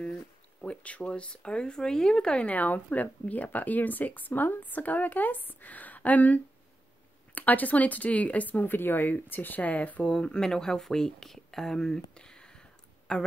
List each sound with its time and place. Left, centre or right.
0.6 s speech: left
2.4 s speech: left
10.2 s speech: centre